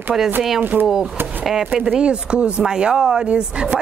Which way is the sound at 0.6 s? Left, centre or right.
Right.